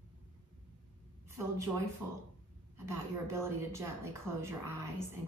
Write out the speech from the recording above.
Feel joyful about your ability to gently close your eyes and